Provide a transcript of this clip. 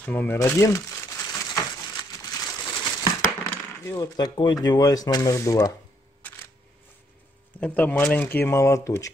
Номер один. И вот такой девайс номер два. Это маленькие молоточки.